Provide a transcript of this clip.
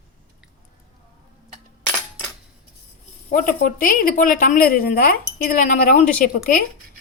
ஓட்டை போட்டு இது போல் டம்ளர் இருந்தால் இதில் நம்ம ரவுண்டு ஷேப்புக்கு.